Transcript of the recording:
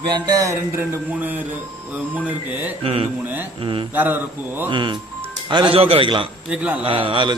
இப்போ என்கிட்ட ரெண்டு ரெண்டு மூணு மூணு இருக்கு, ரெண்டு மூணு வேற வேற பூ. அதில் ஜோக்கர் வைக்கலாம். வைக்கலாம்ல? அதில்.